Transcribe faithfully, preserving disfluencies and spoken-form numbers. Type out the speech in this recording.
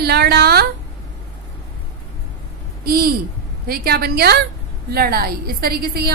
लड़ा ई, तो ये क्या बन गया? लड़ाई। इस तरीके से ये।